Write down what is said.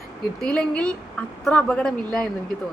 കിട്ടിയില്ലെങ്കിൽ അത്ര അപകടമില്ല എന്നെനിക്ക് തോന്നുന്നു.